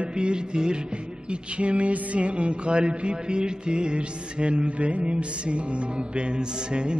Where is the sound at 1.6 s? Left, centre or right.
Right.